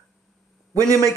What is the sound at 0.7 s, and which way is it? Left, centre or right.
Speech, right.